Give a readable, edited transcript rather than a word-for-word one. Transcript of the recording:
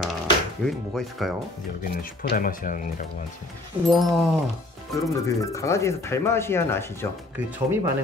여기는 뭐가 있을까요? 이제 여기는 슈퍼 달마시안이라고 하는 친구. 와, 여러분들 그 강아지에서 달마시안 아시죠? 그 점이 많은.